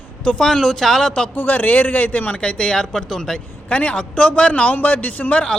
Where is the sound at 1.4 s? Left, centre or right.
Left; by 3.4 s centre.